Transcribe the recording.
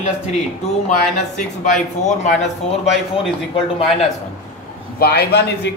Plus 3 2 minus 6 by 4 minus 4 by 4 is equal to minus 1। Y1 is.